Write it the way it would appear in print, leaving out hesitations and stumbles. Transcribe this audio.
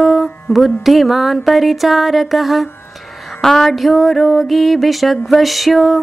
बुद्धिमान् परिचारकः। आढ्यो रोगी भिषग्वश्यो।